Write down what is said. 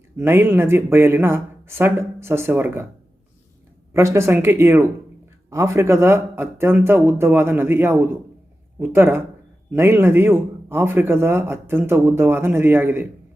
Nile ನದಿ ಬಯಲಿನ ಸಡ್ ಸಸ್ಯವರ್ಗ. ಪ್ರಶ್ನೆ ಸಂಖ್ಯೆ 7: ಆಫ್ರಿಕಾದ ಅತ್ಯಂತ ಉದ್ದವಾದ ನದಿ ಯಾವುದು? ಉತ್ತರ: ನೈಲ್ ನದಿಯು ಆಫ್ರಿಕಾದ ಅತ್ಯಂತ ಉದ್ದವಾದ ನದಿಯಾಗಿದೆ.